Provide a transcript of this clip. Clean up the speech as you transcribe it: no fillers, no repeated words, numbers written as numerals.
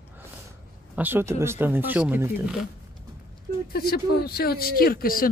А що в тебе штани? В чому вони в тебе? Та це от стірки, син.